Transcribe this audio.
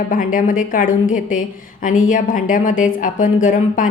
भांड्यामध्ये काढून घेते आणि या भांड्यामध्येच आपण गरम पाणी.